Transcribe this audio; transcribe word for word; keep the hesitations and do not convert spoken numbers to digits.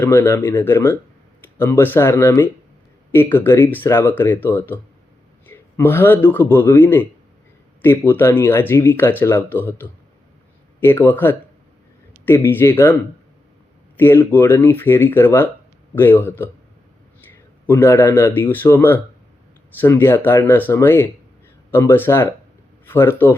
નામે નગરમાં અંબસાર નામે એક ગરીબ શ્રાવક રહેતો હતો. મહાદુઃખ ભોગવીને તે પોતાની આજીવિકા ચલાવતો હતો. એક વખત તે બીજે ગામ તેલ ગોળની ફેરી કરવા ગયો હતો. ઉનાળાના દિવસોમાં સંધ્યાકાળના સમયે અંબસાર ફરતો.